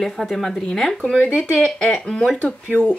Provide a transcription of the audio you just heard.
Le fate madrine. Come vedete è molto più